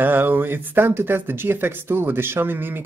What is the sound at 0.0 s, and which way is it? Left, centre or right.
Speech, right.